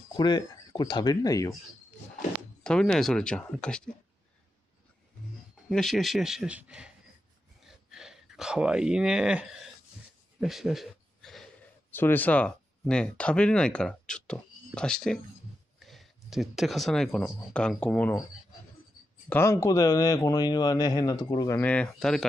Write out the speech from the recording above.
これ食べれないよ。食べれないよ、それちゃん。貸して。よしよしよしよし。かわいいね。よしよし。それさ、ね、食べれないから、ちょっと貸して。絶対貸さない、この頑固者。頑固だよね、この犬はね、変なところがね。誰か。